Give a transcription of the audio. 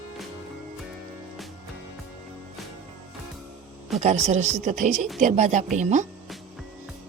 વઘાર સરસ રીતે થઈ જાય ત્યારબાદ આપણે એમાં